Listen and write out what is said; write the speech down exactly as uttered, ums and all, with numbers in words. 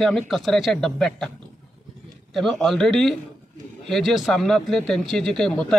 ते आम्ही कचऱ्याच्या डब्यात टाकतो. त्यामुळे ऑलरेडी हे जे सामनातले त्यांचे जे काही मतं.